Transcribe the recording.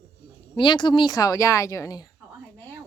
มีหยังคือมีข้าวยายอยู่อันนี้ เขาเอาให้แมว